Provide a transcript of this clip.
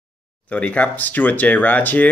สวัสดีครับ Stuart J. Raj here.